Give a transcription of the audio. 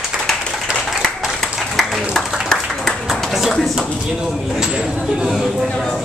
You know me. You know me.